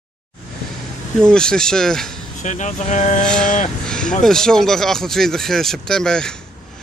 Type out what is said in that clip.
Jongens, het is zondag 28 september.